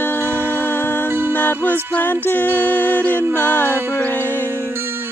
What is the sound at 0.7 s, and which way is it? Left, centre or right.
Music, left.